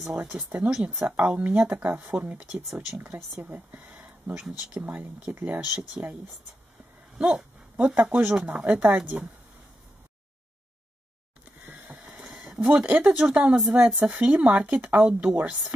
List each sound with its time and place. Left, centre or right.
0.0 s a woman's voice: centre
0.6 s speech: right; by 3.0 s centre
3.5 s a sound: centre
5.3 s speech: right
5.8 s speech: centre
7.2 s speech: centre
11.6 s a sound: right
12.1 s a sound: centre
12.7 s speech: centre
13.6 s a woman's voice: centre
14.0 s speech: centre